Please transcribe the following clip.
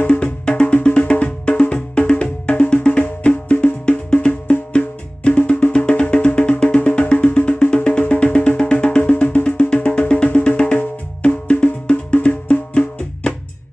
(no speech)